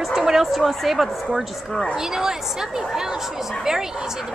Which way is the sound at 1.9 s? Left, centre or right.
Centre.